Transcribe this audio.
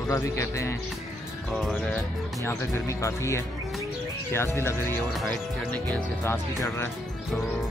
भी कहते हैं। और यहाँ पे गर्मी काफ़ी है, प्यास भी लग रही है और हाइट चढ़ने के सांस भी चढ़ रहा है। तो।